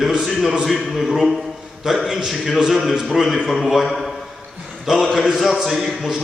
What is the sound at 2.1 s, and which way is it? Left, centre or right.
Speech, centre.